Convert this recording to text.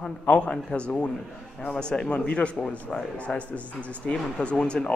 Auch an Personen, ja, was ja immer ein Widerspruch ist, weil das heißt, es ist ein System und Personen sind